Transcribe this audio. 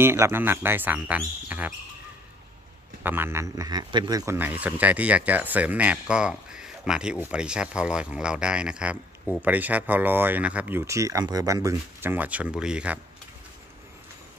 รับน้ำหนักได้ 3 ตันนะครับ ประมาณนั้นนะฮะเพื่อนๆคนไหนสนใจที่อยากจะเสริมแหนบก็มาที่อู่ปริชาติเพลาลอยของเราได้นะครับ อู่ปริชาติเพลาลอยนะครับ อยู่ที่อำเภอบ้านบึงจังหวัดชลบุรีครับ